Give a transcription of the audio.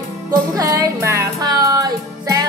Cũng thế mà thôi. Sao?